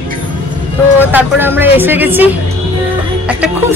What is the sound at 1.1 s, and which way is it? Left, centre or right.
Speech, centre.